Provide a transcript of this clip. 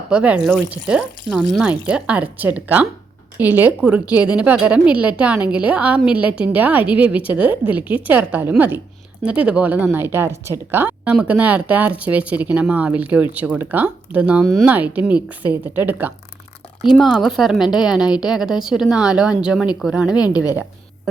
അപ്പോൾ വെള്ളം ഒഴിച്ചിട്ട് നന്നായിട്ട് അരച്ചെടുക്കാം. ഇതിൽ കുറുക്കിയതിന് പകരം മില്ലറ്റ് ആണെങ്കിൽ ആ മില്ലറ്റിന്റെ അരി വേവിച്ചത് ഇതിലേക്ക് ചേർത്താലും മതി. എന്നിട്ട് ഇതുപോലെ നന്നായിട്ട് അരച്ചെടുക്കാം. നമുക്ക് നേരത്തെ അരച്ച് വെച്ചിരിക്കുന്ന മാവിലേക്ക് ഒഴിച്ചു കൊടുക്കാം. ഇത് നന്നായിട്ട് മിക്സ് ചെയ്തിട്ട് എടുക്കാം. ഈ മാവ് ഫെർമെൻറ്റ് ചെയ്യാനായിട്ട് ഏകദേശം ഒരു 4-5 മണിക്കൂറാണ് വേണ്ടി വരിക.